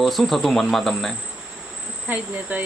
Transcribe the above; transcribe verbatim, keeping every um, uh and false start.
શું થતું મનમાં તમને? થાય જ ને તો.